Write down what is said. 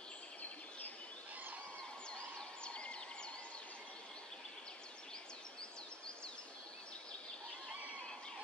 (no speech)